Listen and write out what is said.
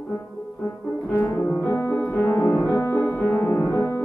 (no speech)